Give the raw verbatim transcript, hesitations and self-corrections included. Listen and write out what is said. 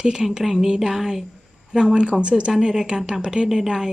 ที่แข็งแกร่งนี้ได้ รางวัลของเสี่ยวจ้านในรายการต่างประเทศใดๆ